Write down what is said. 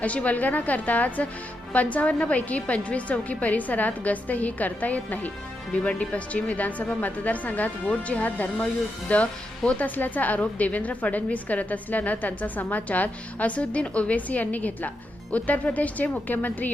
अशी वल्गना करताच 55 पैकी 25 चौकी परिसरात गस्तही करता येत नाही. भिवंडी पश्चिम विधानसभा मतदारसंघात वोट जिहाद, धर्मयुद्ध होत असल्याचा आरोप देवेंद्र फडणवीस करत असल्यानं त्यांचा समाचार असदुद्दीन ओवेसी यांनी घेतला. उत्तर प्रदेशचे मुख्यमंत्री.